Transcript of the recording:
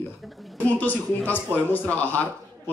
Juntos y juntas podemos trabajar.